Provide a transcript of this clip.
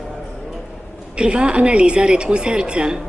Trwa analiza rytmu serca.